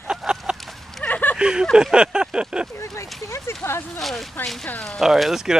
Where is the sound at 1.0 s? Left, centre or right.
Left.